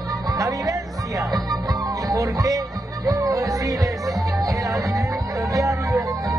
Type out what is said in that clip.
La vivencia y por qué no decirles el alimento diario.